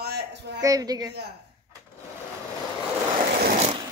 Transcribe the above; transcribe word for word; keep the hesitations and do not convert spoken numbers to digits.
Gravedigger.